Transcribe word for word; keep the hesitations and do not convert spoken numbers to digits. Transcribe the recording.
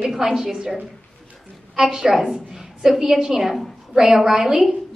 Kleinschuster. Extras, Sophia China, Ray O'Reilly,